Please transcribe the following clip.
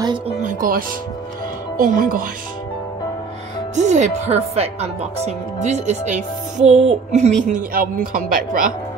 Guys, oh my gosh. Oh my gosh. This is a perfect unboxing. This is a full mini album comeback, bruh.